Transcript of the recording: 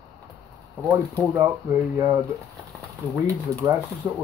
I've already pulled out the weeds, the grasses that were